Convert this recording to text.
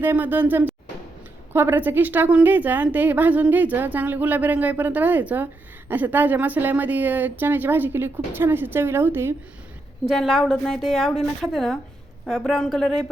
मग 2 चमचे खोबऱ्याचं किस टाकून घ्यायचं आणि ते भाजून घ्यायचं, चांगले गुलाबी रंगापर्यंत भाजायचं. असं ताज्या मसाल्यामध्ये चण्याची भाजी केली, खूप छान अशी चवीला होती. ज्यांना आवडत नाही ते आवडीनं खाते ना. Brown colour.